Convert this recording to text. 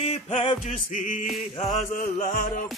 Perv Juicy has a lot of